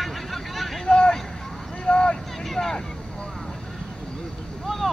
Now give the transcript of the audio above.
Reload! Reload! Back!